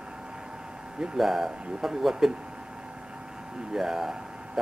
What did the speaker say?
Nhất là Diệu Pháp Liên Hoa Kinh và.